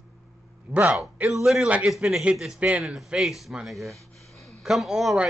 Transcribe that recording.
Bro, it literally like it's finna hit this fan in the face, my nigga. Come on right.